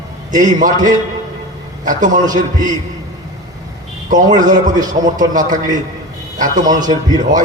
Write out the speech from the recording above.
এই মাঠে এত মানুষের ভিড়, কংগ্রেস দলের প্রতি সমর্থন না থাকলে এত মানুষের ভিড় হয়।